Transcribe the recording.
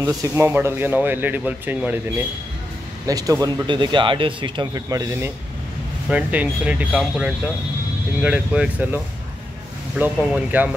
ಒಂದು ಸಿಗ್ಮಾ ಮಾಡಲ್ಗೆ ನಾವು LED bulb change ಮಾಡಿದ್ದೀನಿ. ನೆಕ್ಸ್ಟು ಬಂದುಬಿಟ್ಟು ಇದಕ್ಕೆ audio system fit ಮಾಡಿದ್ದೀನಿ. Front infinity component, ಹಿಂದ್ಗಡೆ ಕೋಎಕ್ಸೆಲ್ಲು, ಬ್ಲೋಪಂಗ್ ಒಂದು ಕ್ಯಾಮ್ರಾ.